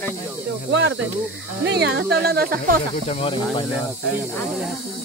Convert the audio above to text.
Dios guarde. Niña, no está hablando de esas cosas. Escucha mejor en español.